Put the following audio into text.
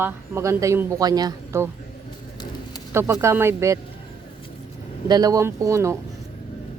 Maganda yung buka niya. To. To pagka may bet, dalawang puno.